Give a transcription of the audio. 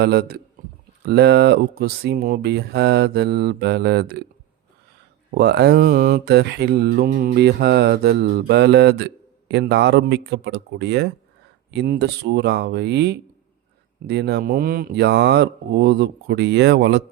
பலத், லா உக்ஸிமு பிஹாதல் பலத் வஅன்த ஹில்லும் பிஹாதல் பலத் என்று ஆரம்பிக்கப்படக்கூடிய இந்த சூறாவை தினமும் யார் ஓதக்கூடிய.